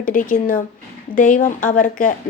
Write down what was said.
ിരിക്കുന്നു. ദൈവം അവർക്ക്.